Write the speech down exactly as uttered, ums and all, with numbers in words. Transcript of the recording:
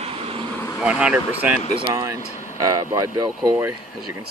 one hundred percent designed uh, by Bill Coy, as you can